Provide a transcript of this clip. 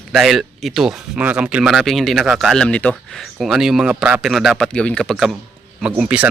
Dahil ito, mga kamukil, maraming hindi nakakaalam nito kung ano yung mga proper na dapat gawin kapag mag-umpisa.